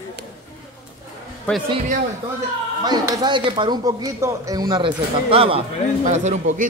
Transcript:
Pues sí, viejo, entonces, vaya, usted sabe que para un poquito en una receta estaba, para hacer un poquito.